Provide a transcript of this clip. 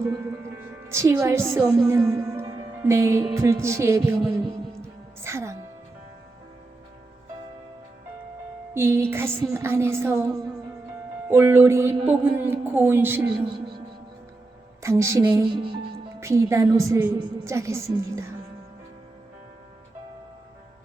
치유할 수 없는 내 불치의 병은 사랑. 이 가슴 안에서 올올이 뽑은 고운 실로 당신의 비단 옷을 짜겠습니다.